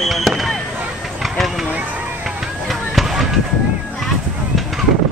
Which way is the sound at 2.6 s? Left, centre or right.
Centre.